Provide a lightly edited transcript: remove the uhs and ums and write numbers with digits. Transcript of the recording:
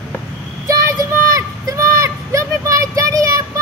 जय श्रीमान, श्रीमान, यूपी।